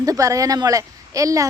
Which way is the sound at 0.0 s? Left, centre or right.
Right.